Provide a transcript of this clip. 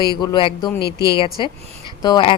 এগুলো একদম নেতিয়ে গেছে। তো।